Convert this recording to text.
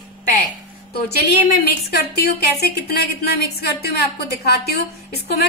Pack. तो चलिए मैं मिक्स करती हूँ, कैसे कितना कितना मिक्स करती हूँ मैं आपको दिखाती हूँ। इसको मैं